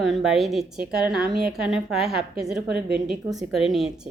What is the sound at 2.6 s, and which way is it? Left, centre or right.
Speech, right.